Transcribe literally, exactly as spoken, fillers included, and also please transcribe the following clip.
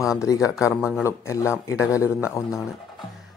മാന്ത്രിക കർമ്മങ്ങളും എല്ലാം ഇടകലരുന്ന ഒന്നാണ്.